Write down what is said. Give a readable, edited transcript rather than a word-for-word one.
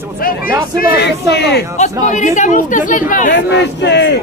Já se vás zeptám na Odpovídejte, mluvte s lidmi.